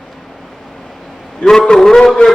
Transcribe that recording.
ಇವತ್ತು ಉಳುವಂಗೆ.